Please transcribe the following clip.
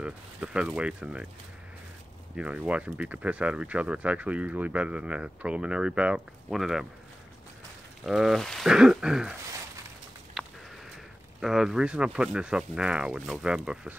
The featherweights, and they, you know, you watch them beat the piss out of each other. It's actually usually better than the preliminary bout. One of them. The reason I'm putting this up now in November for